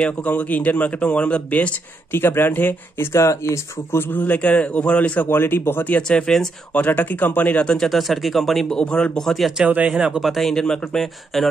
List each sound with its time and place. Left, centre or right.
0.3 s speech: left
2.1 s speech: left
3.1 s speech: left
4.1 s speech: left
4.4 s speech: left
5.3 s speech: left
6.0 s a man's voice: centre
6.7 s speech: left
7.6 s speech: centre
8.6 s a man's voice: centre
9.2 s a man's voice: centre
9.8 s speech: centre
10.5 s a man's voice: centre
11.3 s speech: centre